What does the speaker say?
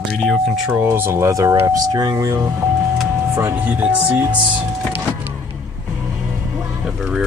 Radio controls, a leather wrapped steering wheel, front heated seats, have a rear